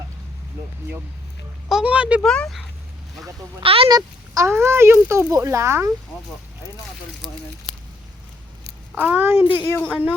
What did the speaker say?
Nyog. Oo nga, di ba? Magatubo na. Yung tubo lang? Opo. Ayun ang katulad po, mm. Ah, hindi yung ano.